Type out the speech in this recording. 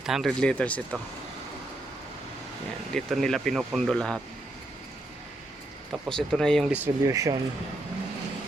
800 liters ito. Yan, dito nila pinupundo lahat. Tapos ito na yung distribution.